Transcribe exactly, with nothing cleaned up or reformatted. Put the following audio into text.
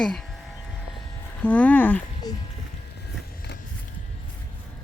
อืม